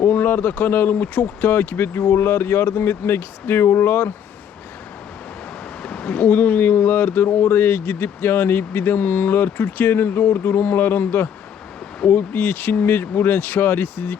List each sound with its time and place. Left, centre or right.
0.0 s speech: left
5.8 s speech: centre